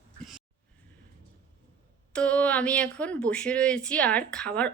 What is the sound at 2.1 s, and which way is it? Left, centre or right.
Speech, centre.